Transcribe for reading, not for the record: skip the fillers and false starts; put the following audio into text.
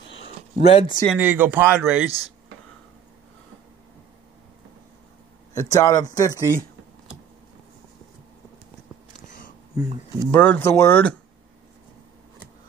Red San Diego Padres. It's out of 50. Bird's the word.